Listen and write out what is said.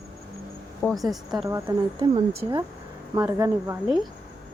పోసేసిన తర్వాతనైతే మంచిగా మరగనివ్వాలి.